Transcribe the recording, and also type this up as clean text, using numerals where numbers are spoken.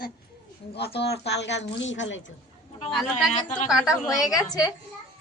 গতবার তাল গাছ মুড়িয়ে ফেলেছো। আলুটা কিন্তু কাটা হয়ে গেছে।